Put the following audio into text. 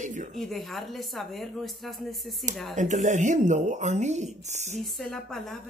Y dejarle saber nuestras necesidades. And to let Him know our needs. Dice la palabra.